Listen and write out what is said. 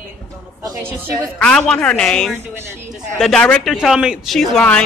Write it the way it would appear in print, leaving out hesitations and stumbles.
Okay, so she was. I want her name. The director told me she's lying.